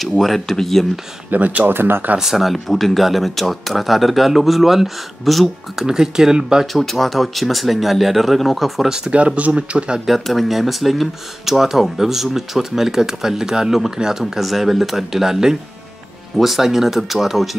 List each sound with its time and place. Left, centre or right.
0.2 s speech: centre
1.3 s speech: right
1.7 s speech: right
2.1 s speech: centre
5.9 s speech: centre
6.6 s speech: centre
8.8 s speech: centre
9.1 s speech: right
10.0 s speech: centre